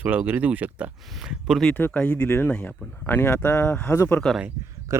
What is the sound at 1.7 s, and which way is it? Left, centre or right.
Speech, left.